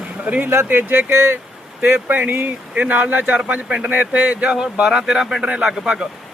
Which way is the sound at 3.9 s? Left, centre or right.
Right.